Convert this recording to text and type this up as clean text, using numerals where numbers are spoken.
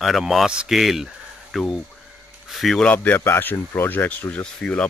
at a mass scale to fuel up their passion projects, to just fuel up.